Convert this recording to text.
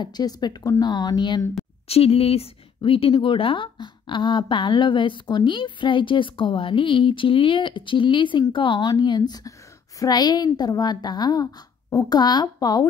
Cut చేసి పెట్టుకున్న onion, chillies వీటిని కూడా ప్యాన్లో వేసుకొని ఫ్రై చేసుకోవాలి. ఈ చిల్లీస్ ఇంకా ఆనియన్స్ ఫ్రై అయిన తర్వాత ఒక పావు